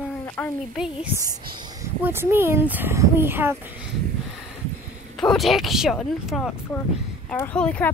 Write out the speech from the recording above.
An army base, which means we have protection for our holy crap.